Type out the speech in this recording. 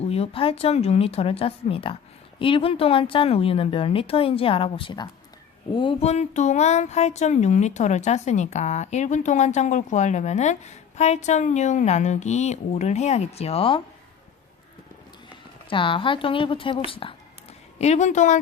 우유 8.6리터를 짰습니다. 1분 동안 짠 우유는 몇 리터인지 알아봅시다. 5분 동안 8.6리터를 짰으니까 1분 동안 짠 걸 구하려면은 8.6 나누기 5를 해야겠지요. 자, 활동 1부터 해봅시다. 1분 동안